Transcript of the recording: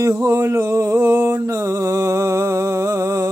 হলো না।